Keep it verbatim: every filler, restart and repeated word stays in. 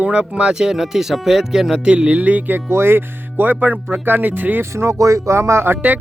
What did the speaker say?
ઉણપમાં છે, નથી સફેદ કે નથી લીલી કે કોઈ કોઈ પણ પ્રકારની થ્રીપ્સનો કોઈ આમાં અટેક.